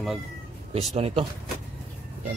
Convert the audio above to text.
Magpwesto nito. Yan.